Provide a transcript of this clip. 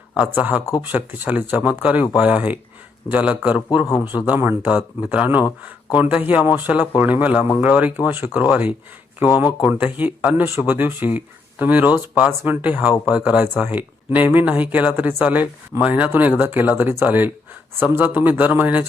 आजचा हा खूप शक्तिशाली चमत्कारी उपाय आहे, ज्याला कर्पूर होमसुद्धा म्हणतात. मित्रांनो, कोणत्याही अमावस्येला, पौर्णिमेला, मंगळवारी किंवा शुक्रवारी किंवा मग कोणत्याही अन्य शुभ दिवशी तुम्ही रोज 5 मिनिटे हा उपाय करायचा आहे. नेहमी नाही केला तरी चालेल, महिन्यातून एकदा केला तरी चालेल. समजा तुम्ही दर महिन्याच्या